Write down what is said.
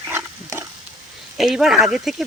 এইবার আগে থেকে।